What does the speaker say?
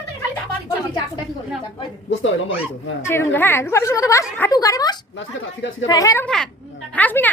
বসতে হবে, লম্বা হয়েছে। হ্যাঁ। সেরকম, হ্যাঁ, রূপা পিসির মতো বস, হাঁটু গাড়ে বস। না, সিধা থাক, সিধা সিধা। হ্যাঁ, এরকম থাক, হাসবি না।